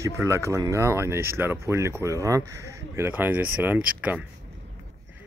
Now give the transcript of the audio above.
Kiprlar qilingan, ayna eshiklari polni qo'yilgan. Bu yerda kanalizatsiyalar ham chiqqan.